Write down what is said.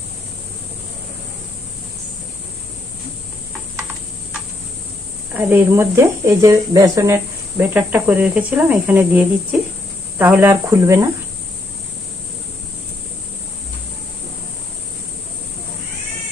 আর এর মধ্যে এই যে বেসনের ব্যাটারটা করে রেখেছিলাম এখানে দিয়ে দিচ্ছি, তাহলে আর খুলবে না।